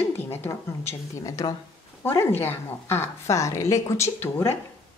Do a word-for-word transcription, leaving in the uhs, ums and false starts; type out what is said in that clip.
Centimetro, un centimetro. Ora andiamo a fare le cuciture.